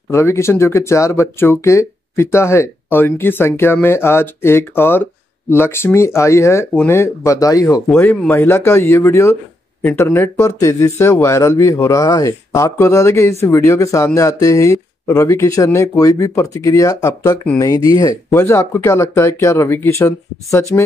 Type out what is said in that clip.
रवि किशन जो कि 4 बच्चों के पिता है और इनकी संख्या में आज एक और लक्ष्मी आई है, उन्हें बधाई हो। वही महिला का ये वीडियो इंटरनेट पर तेजी से वायरल भी हो रहा है। आपको बता दें कि इस वीडियो के सामने आते ही रवि किशन ने कोई भी प्रतिक्रिया अब तक नहीं दी है। वैसे आपको क्या लगता है, क्या रवि किशन सच में?